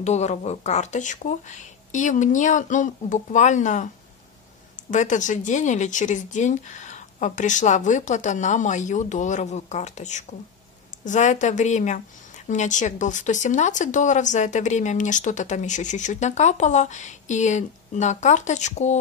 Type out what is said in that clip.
Долларовую карточку. И мне, ну, буквально в этот же день или через день пришла выплата на мою долларовую карточку. За это время у меня чек был 117 долларов, за это время мне что-то там еще чуть-чуть накапало, и на карточку.